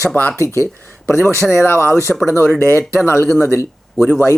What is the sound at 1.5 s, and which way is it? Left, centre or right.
Speech, left.